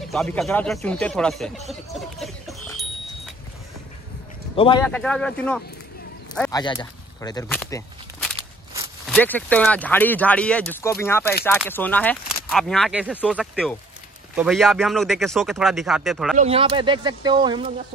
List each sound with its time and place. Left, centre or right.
0.1 s a man's voice: centre
4.6 s speech: centre
4.8 s a man's voice: centre
6.3 s a sound: centre
6.6 s speech: centre
8.7 s walk: centre
9.1 s a man's voice: centre
16.3 s speech: centre